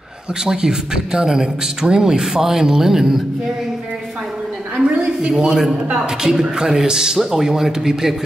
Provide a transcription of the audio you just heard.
Looks like you've picked out an extremely fine linen. Very, very fine linen. I'm really thinking about to keep it kind of slick. Oh, you want it to be paper.